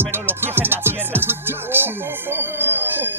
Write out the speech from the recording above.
pero los pies en la tierra.